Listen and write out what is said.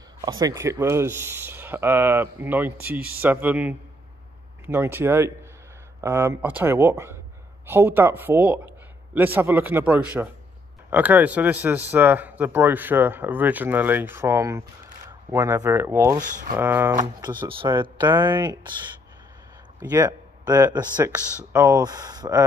I think it was 97, 98. I'll tell you what, hold that thought. Let's have a look in the brochure. Okay, so this is the brochure originally from whenever it was. Does it say a date? Yeah, the 6th of